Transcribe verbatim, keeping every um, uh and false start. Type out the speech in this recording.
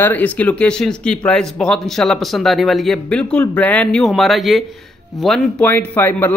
इसकी लोकेशन की प्राइस बहुत इंशाल्लाह पसंद आने वाली है। बिल्कुल ब्रांड न्यू हमारा ये one point five मरला।